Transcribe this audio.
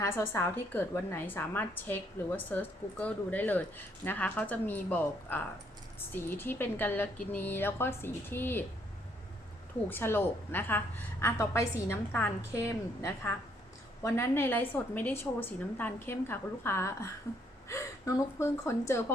สาวๆที่เกิดวันไหนสามารถเช็คหรือว่า search Google ดูได้เลยนะคะเขาจะมีบอก สีที่เป็นกาลกินีแล้วก็สีที่ ถูกโฉลกนะคะอ่ะต่อไปสีน้ำตาลเข้มนะคะ วันนั้นในไลฟ์สดไม่ได้โชว์สีน้ำตาลเข้มค่ะคุณลูกค้า น้องนุกเพิ่งค้นเจอเพราะ